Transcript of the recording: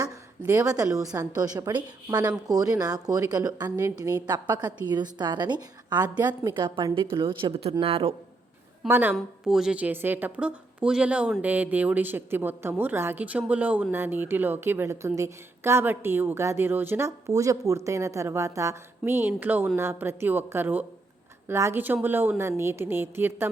దేవతలు సంతోషపడి మనం కోరిన కోరికలు అన్నింటినీ తప్పక తీరుస్తారని ఆధ్యాత్మిక పండితులు చెబుతున్నారు. మనం పూజ చేసేటప్పుడు పూజలో ఉండే దేవుడి శక్తి మొత్తము రాగి చెంబులో ఉన్న నీటిలోకి వెళుతుంది. కాబట్టి ఉగాది రోజున పూజ పూర్తయిన తర్వాత మీ ఇంట్లో ఉన్న ప్రతి ఒక్కరూ రాగి చెంబులో ఉన్న నీటిని తీర్థం.